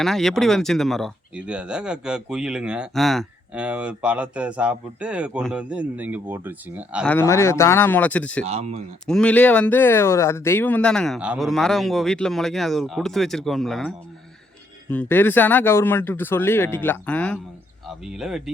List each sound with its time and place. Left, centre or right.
0.0 s speech: centre
7.0 s speech: centre
8.4 s speech: right
9.0 s speech: centre